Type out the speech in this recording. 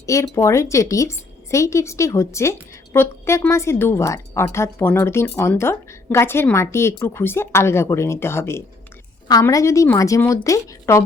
এর পরের যে টিপস, সেই টিপসটি হচ্ছে প্রত্যেক মাসে দুবার অর্থাৎ 15 দিন অন্তর গাছের মাটি একটু খুশে আলগা করে নিতে হবে। আমরা যদি মাঝে মধ্যে টব